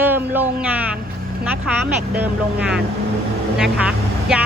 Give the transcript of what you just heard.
ดิมโรงงานนะคะแม็กเดิมโรงงาน นะคะยาง